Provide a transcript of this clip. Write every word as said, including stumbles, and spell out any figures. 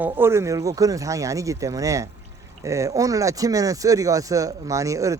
얼음이 얼고 그런 상황이 아니기 때문에 예, 오늘 아침에는 서리가 와서 많이 얼었.